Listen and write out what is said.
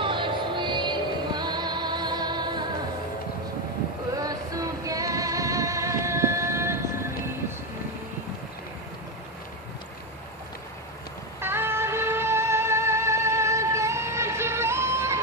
We marched were so gallantly streaming, and the rockets' red.